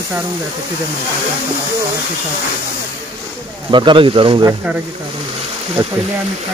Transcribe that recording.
विचारूंक जाय कितें म्हणटा भाटकाराक विचारूंक जाय. भाटकाराक विचारूंक जाय. कित्याक पयलीं आमी.